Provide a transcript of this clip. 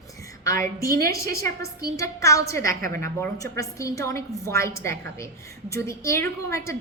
আর দিনের শেষে আপনার স্কিনটা কালচে দেখাবে না, বরঞ্চ আপনার স্কিনটা অনেক হোয়াইট দেখাবে। যদি এরকম একটা